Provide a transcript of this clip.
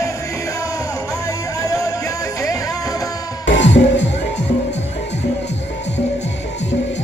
आई अयोध्या से आवाज।